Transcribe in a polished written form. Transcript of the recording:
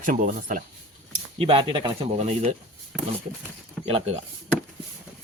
Connection പോകുന്ന സ്ഥലം, ഈ ബാറ്ററിയുടെ കണക്ഷൻ പോകുന്ന ഇത് നമുക്ക് ഇളക്കുക.